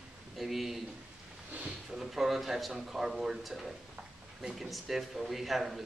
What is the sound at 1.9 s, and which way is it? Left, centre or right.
Speech, centre.